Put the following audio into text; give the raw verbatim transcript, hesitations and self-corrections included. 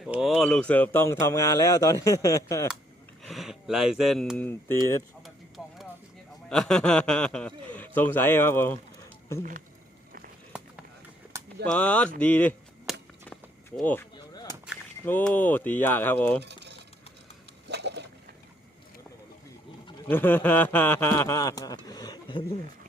โอ้ลูกเสิร์ฟต้องทำงานแล้วตอนนี้ ลายเส้นตีนิด สงสัยครับผม ป๊าดดีดิ โอ้ โอ้ตียากครับผม